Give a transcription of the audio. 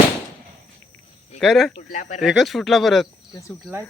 काय रे? फुटला परत. एकच फुटला परत. ते सुटलाय.